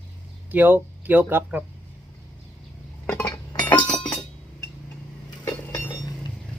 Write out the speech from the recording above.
เกี่ยวกลับครับ